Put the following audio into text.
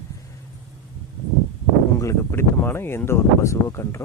உங்களுக்கு பிடித்தமான எந்த ஒரு பசுவோ கன்றோ.